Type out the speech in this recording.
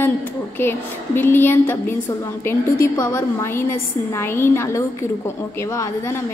Okay, billionth அப்படின்னு சொல்லுவாங்க. 10 to the power -9 அளவுக்கு இருக்கும். ஓகேவா? அதுதான் நம்ம.